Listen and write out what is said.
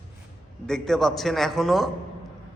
দেখতে পাচ্ছেন এখনো।